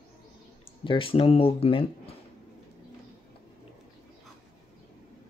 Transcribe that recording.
There's no movement.